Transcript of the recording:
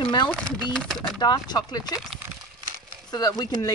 Melt these dark chocolate chips so that we can